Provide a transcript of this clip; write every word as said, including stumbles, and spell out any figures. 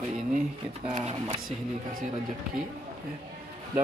Hari ini kita masih dikasih rezeki ya.